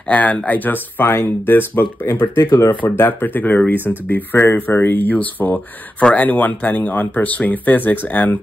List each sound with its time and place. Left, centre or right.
0.1 s speech: left